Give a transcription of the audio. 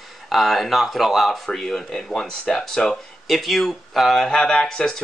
and knock it all out for you in one step. So if you have access to